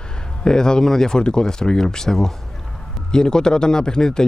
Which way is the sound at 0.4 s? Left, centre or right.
Left.